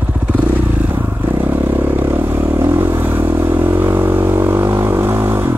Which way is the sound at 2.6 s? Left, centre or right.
Right.